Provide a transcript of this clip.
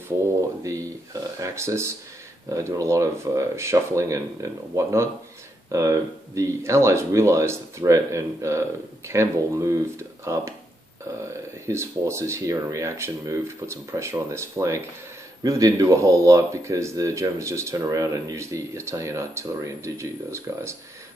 For the Axis, doing a lot of shuffling and whatnot. The Allies realized the threat, and Campbell moved up his forces here in a reaction move to put some pressure on this flank. Really didn't do a whole lot because the Germans just turned around and used the Italian artillery and DG those guys.